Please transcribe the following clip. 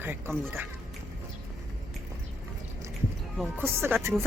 갈 겁니다. 뭐 코스가 등산.